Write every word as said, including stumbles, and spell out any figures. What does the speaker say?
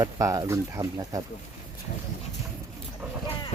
วัดป่าอรุณธรรมนะครับ